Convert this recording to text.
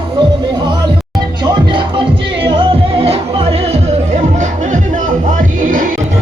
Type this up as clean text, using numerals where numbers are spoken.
سو نہال۔ چھوٹے بچیاں نے پر ہمت نہ ہاری۔